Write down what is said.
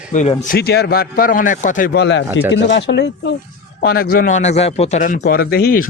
বুঝলেন, সিটিয়ার বাটপার অনেক কথাই বলে আর কি, কিন্তু আসলে তো অনেকজন অনেক জায়গায় প্রতারণা পরে দেখি।